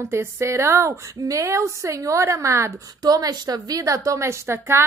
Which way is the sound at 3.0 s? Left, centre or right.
Right.